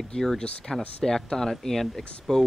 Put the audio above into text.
Gear just kind of stacked on it and exposed.